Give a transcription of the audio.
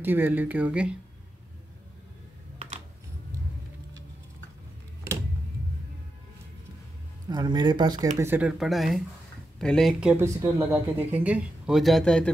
की वैल्यू क्या होगी, और मेरे पास कैपेसिटर पड़ा है, पहले एक कैपेसिटर लगा के देखेंगे, हो जाता है तो।